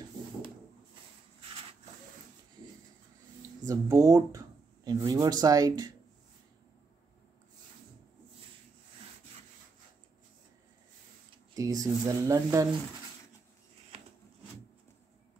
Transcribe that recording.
The boat in riverside. This is the London.